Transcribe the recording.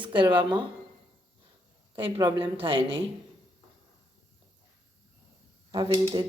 કરવામાં કંઈ પ્રોબ્લેમ થાય નહીં. આવી રીતે.